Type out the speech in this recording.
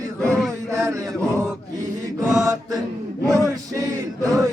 হকিকত মুর্শিদ।